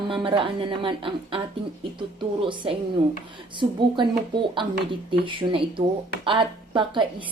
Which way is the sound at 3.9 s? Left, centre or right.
Right.